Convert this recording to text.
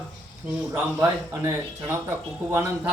હું રામભાઈ અને જણાવતા ખૂબ ખૂબ આનંદ થાય.